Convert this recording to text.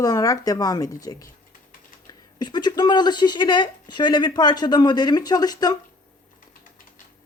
Kullanarak devam edecek. 3,5 numaralı şiş ile şöyle bir parçada modelimi çalıştım.